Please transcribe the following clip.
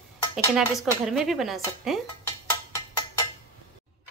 लेकिन आप इसको घर में भी बना सकते हैं।